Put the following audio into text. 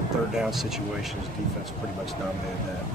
Third down situations, defense pretty much dominated that.